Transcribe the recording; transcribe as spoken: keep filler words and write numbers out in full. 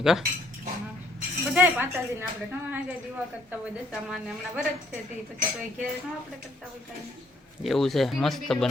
કા? બધાય માતાજીને આપણે ન હાજર દીવા કરતા હોય દશામાં ને હમણાં વરત છે તે પછી કોઈ ઘેર ન આપણે કરતા હોય કાંઈ. એવું છે, મસ્ત.